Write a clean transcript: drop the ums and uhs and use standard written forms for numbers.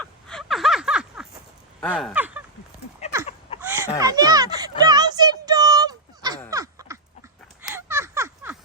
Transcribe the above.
อันเนี้ยดาวน์ซินโดรม